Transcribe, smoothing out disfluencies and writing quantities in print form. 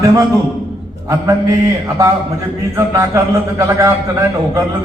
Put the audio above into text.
माध्यमातून अण्णांनी आता म्हणजे मी जर नाकारलं तर त्याला काय अर्थ नाही, होकारलं.